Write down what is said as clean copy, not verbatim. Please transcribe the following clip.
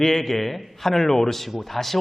우리에게 하늘로 오르시고 다시